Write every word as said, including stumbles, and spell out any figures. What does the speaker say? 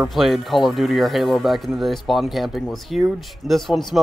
Played Call of Duty or Halo back in the day, spawn camping was huge. This one smells